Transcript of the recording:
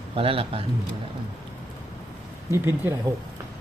พอแล้วล่ะป่ะพอแล้ว นี่พิมพ์ที่ไหนหก